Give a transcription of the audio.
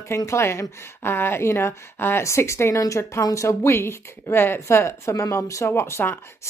Can claim, £1,600 a week for my mum. So what's that?